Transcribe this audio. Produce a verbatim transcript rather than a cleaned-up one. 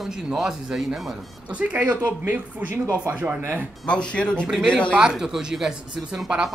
De nozes aí, né, mano? Eu sei que aí eu tô meio que fugindo do alfajor, né? Mas o cheiro de O primeiro impacto que eu digo é, se você não parar pra